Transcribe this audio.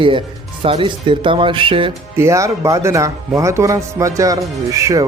સારી સ્થિરતામાં છે. ત્યારબાદના મહત્વના સમાચાર વિશે.